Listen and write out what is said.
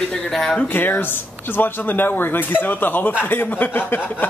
They're gonna have Who cares? Just watch on the network, like you said with the Hall of Fame.